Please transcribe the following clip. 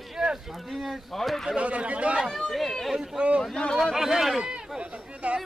Martínez.